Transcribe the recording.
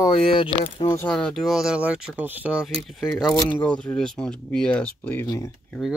Oh yeah, Jeff knows how to do all that electrical stuff. He could figure. I wouldn't go through this much BS, believe me. Here we go.